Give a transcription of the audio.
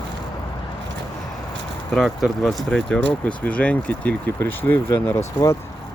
Трактор 23 року, свіженький, тільки прийшли, вже на розхват.